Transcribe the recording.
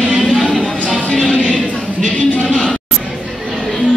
Sakshi Nitin Sharma.